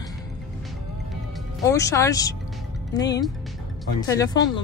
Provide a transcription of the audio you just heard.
O şarj neyin? Hangisi? Telefonla.